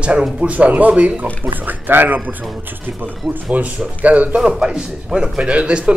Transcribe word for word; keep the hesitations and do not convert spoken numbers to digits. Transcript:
Echar un pulso al móvil. Con pulso gitano, pulso, muchos tipos de pulso. Pulso, claro, de todos los países. Bueno, pero de esto